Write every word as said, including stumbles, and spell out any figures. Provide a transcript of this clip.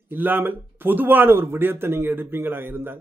இல்லாமல் பொதுவான ஒரு விடயத்தை நீங்கள் எடுப்பீங்களாக இருந்தால்.